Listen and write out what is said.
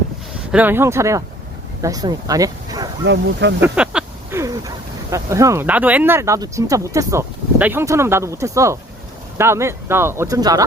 그러면 형 차례야. 나 했으니까. 아니? 나 못한다. 아, 형, 나도 옛날에 나도 진짜 못했어. 나 형처럼 나도 못했어. 나 어쩐 줄 알아?